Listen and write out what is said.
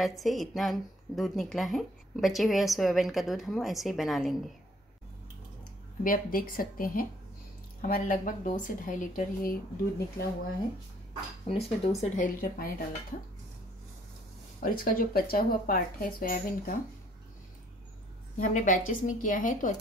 से इतना दूध निकला है। बचे हुए सोयाबीन का दूध हम ऐसे ही बना लेंगे। अभी आप देख सकते हैं हमारा लगभग 2 से 2.5 लीटर ये दूध निकला हुआ है। हमने इसमें 2 से 2.5 लीटर पानी डाला था और इसका जो बचा हुआ पार्ट है सोयाबीन का, ये हमने बैचेस में किया है तो।